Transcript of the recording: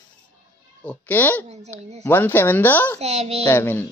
Okay. 1 7 the 7. 7.